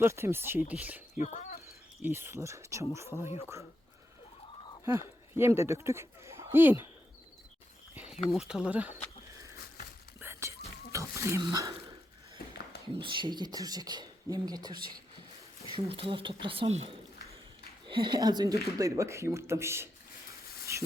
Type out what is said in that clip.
Sular temiz, şey değil. Yok. İyi sular. Çamur falan yok. Heh, yem de döktük. Yiyin. Yumurtaları bence toplayayım mı? Yunus şey getirecek. Yem getirecek. Şu yumurtaları toplasam mı? Az önce buradaydı bak, yumurtlamış.